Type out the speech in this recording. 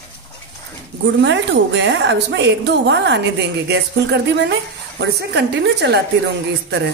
गुड़ मेल्ट हो गया है। अब इसमें 1-2 उबाल आने देंगे। गैस फुल कर दी मैंने और इसे कंटिन्यू चलाती रहूंगी इस तरह।